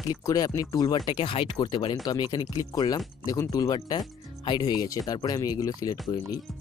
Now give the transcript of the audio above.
Click করে আপনি টুলবারটাকে hide করতে পারেন। তো আমি এখানে ক্লিক করলাম, দেখুন টুলবারটা হাইড হয়ে গেছে। তারপরে আমি এগুলো সিলেক্ট করে নিই।